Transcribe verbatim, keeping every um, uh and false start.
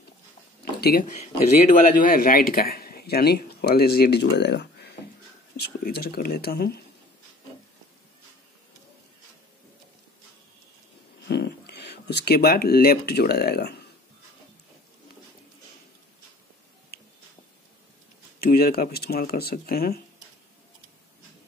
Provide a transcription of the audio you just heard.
ठीक है। रेड वाला जो है राइट का है, यानी पहले रेड जोड़ा जाएगा। इसको इधर कर लेता हूँ, उसके बाद लेफ्ट जोड़ा जाएगा। ट्वीजर का आप इस्तेमाल कर सकते हैं।